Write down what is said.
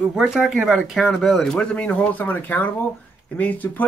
If we're talking about accountability, what does it mean to hold someone accountable? It means to put